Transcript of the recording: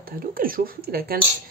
هادو كنشوف الا كانت.